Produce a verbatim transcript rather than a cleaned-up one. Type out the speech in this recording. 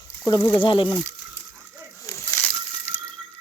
कुठं भुग झालंय म्हणून.